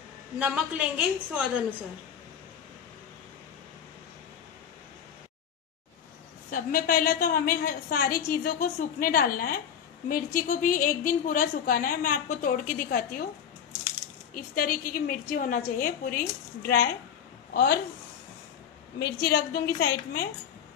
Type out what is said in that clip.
नमक लेंगे स्वाद अनुसार। सब में पहले तो हमें सारी चीज़ों को सूखने डालना है। मिर्ची को भी एक दिन पूरा सुखाना है। मैं आपको तोड़ के दिखाती हूँ। इस तरीके की मिर्ची होना चाहिए, पूरी ड्राई। और मिर्ची रख दूंगी साइड में।